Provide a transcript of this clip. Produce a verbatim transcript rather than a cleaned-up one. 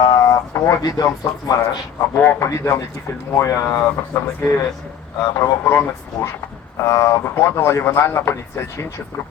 По відео соцмереж або по відео, які фільмує представники е, правоохоронних служб, е, виходила ювенальна поліція чи інші структури.